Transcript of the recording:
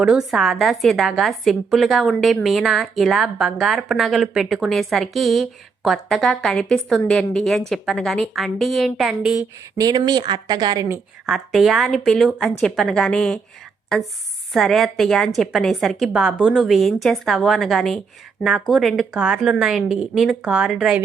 సాదా సీదాగా సింపుల్గా ఉండే మీనా ఇలా బంగారపు నగలు పెట్టుకునేసరికి కొత్తగా కనిపిస్తుంది అండి అని చెప్పాను. కానీ అండి ఏంటండి, నేను మీ అత్తగారిని, అత్తయ్య అని పిలు అని చెప్పాను. కానీ సరే అత్తయ్య అని చెప్పనేసరికి, బాబు నువ్వేం చేస్తావు అనగానే, నాకు 2 కార్లు ఉన్నాయండి, నేను కారు డ్రైవింగ్.